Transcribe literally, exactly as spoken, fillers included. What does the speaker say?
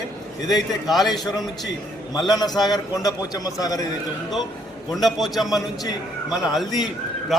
ఏదైతే కాళేశ్వరం నుంచి మల్లన్న సాగర్, కొండపోచమ్మ సాగర్ ఏదైతే ఉందో, కొండపోచమ్మ నుంచి మన హల్దీ.